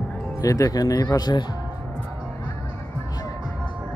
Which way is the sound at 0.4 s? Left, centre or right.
Left.